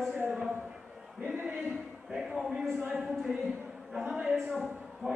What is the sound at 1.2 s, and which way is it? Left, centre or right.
Speech, right.